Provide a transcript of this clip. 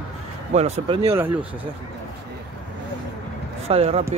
Bueno, se prendieron las luces, Sale rápido.